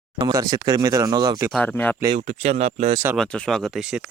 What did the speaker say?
नमस्कार शेतकरी मित्रांनो, गावठी फार्म या आपल्या यूट्यूब चॅनल आपलं सर्वांचं स्वागत आहे. शेतकरी.